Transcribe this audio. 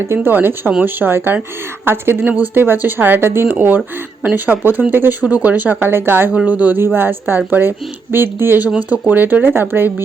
কিন্তু অনেক সমস্যা হয়, কারণ আজকের দিনে বুঝতেই পারছো সারাটা দিন ওর মানে সব প্রথম থেকে শুরু করে সকালে গায়ে হলুদ, অধিবাস, তারপরে বৃদ্ধি, এই সমস্ত করে টোরে তারপরে এই।